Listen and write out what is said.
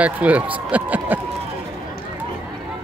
Backflips.